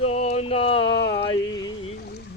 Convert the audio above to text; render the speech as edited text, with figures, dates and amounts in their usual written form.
নাই।